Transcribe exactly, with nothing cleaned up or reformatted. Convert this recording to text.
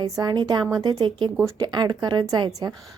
आणि त्यामध्येच एक एक गोष्टी ॲड करत जायच्या.